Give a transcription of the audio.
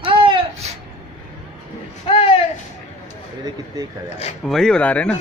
ये कितने खड़े हैं। वही बता रहे हैं ना।